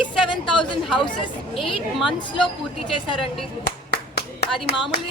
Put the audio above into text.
7,000 houses 8 మంత్స్లో పూర్తి చేశారండి. అది మామూలు.